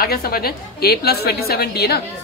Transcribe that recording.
आ गया समझ में? A plus 27d है ना।